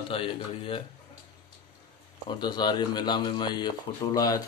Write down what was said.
था, ये घड़ी है। और दशहरे मेला में मैं ये फोटो लाया था।